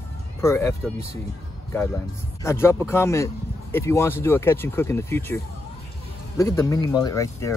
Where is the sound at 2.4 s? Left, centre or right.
Centre.